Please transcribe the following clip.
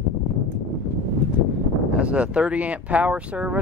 Has a 30 amp power service.